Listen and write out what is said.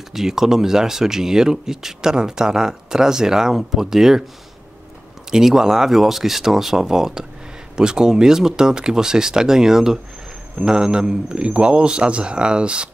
de economizar seu dinheiro e te trazerá um poder inigualável aos que estão à sua volta. Pois com o mesmo tanto que você está ganhando, igual às